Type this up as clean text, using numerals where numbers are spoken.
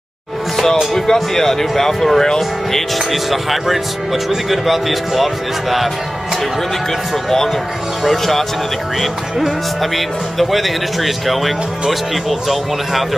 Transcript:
So we've got the new Baffler Rail H. These are the hybrids. What's really good about these clubs is that they're really good for long approach shots into the green. I mean, the way the industry is going, most people don't want to have their